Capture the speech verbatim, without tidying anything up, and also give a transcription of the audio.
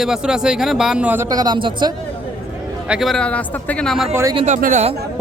বাছুর আছে এখানে, বাহান্ন হাজার টাকা দাম চাচ্ছে। একেবারে রাস্তার থেকে নামার পরেই কিন্তু আপনারা।